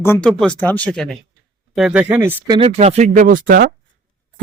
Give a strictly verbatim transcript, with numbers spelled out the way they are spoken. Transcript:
গন্তব্যস্থান সেখানে। তাই দেখেন, স্পেনের ট্রাফিক ব্যবস্থা।